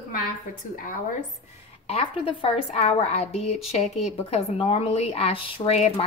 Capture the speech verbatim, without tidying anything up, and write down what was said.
Mine for two hours. After the first hour, I did check it because normally I shred my